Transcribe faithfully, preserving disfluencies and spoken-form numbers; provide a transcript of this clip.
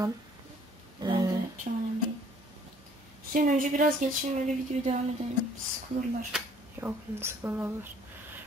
Ben de Kemal Emre'yim. Hüseyin, önce biraz gelişelim, öyle videoyu devam edelim. Sıkılırlar. Yok, sıkılmazlar.